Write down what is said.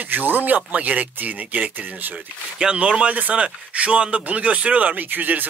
Yorum yapma gerektirdiğini söyledik. Yani normalde sana şu anda bunu gösteriyorlar mı? 2 üzeri